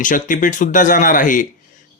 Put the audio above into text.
शक्तिपीठ सुद्धा जाणार आहे.